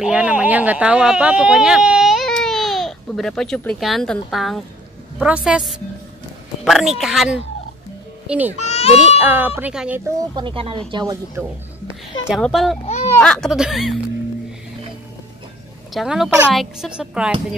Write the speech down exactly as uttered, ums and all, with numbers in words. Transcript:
Ya, namanya nggak tahu apa, pokoknya beberapa cuplikan tentang proses pernikahan ini. Jadi uh, pernikahannya itu pernikahan adat Jawa gitu. Jangan lupa ah ketutup. Jangan lupa like, subscribe, dan